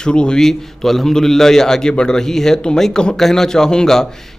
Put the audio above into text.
शुरू हुई तो अल्हम्दुलिल्लाह ये आगे बढ़ रही है। तो मैं कहना चाहूँगा।